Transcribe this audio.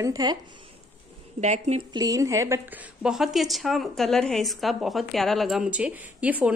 है, बैक में प्लेन है, बट बहुत ही अच्छा कलर है इसका, बहुत प्यारा लगा मुझे। ये 4।